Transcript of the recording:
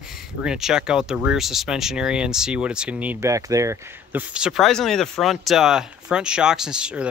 We're gonna check out the rear suspension area and see what it's gonna need back there. Surprisingly, the front shocks or the